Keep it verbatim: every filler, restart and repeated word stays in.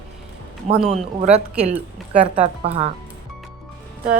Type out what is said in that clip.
म्हणून व्रत केल करतात पहा. तर.